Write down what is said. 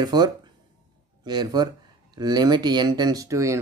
Therefore limit n tends to.